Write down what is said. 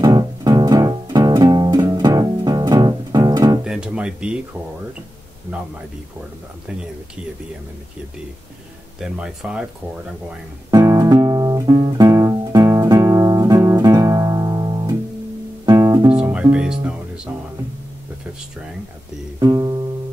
Then to my B chord, not my B chord, I'm thinking in the key of E, I'm in the key of D. Then my 5 chord, I'm going. So my bass note is on the 5th string at the